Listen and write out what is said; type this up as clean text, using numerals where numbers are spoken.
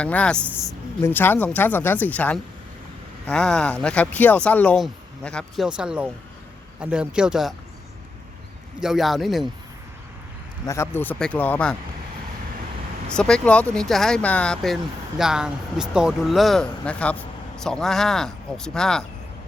หน้า 1 ชั้น 2 ชั้น 3 ชั้น 4 ชั้น นะครับเขี้ยวสั้นลงนะครับเขี้ยวสั้นลง อันเดิมเขี้ยวจะ ยาวๆนิดหนึ่ง นะครับดูสเปคล้อบ้างสเปคล้อตัวนี้จะให้มาเป็นยาง Bridgestone Dueler นะครับ255 65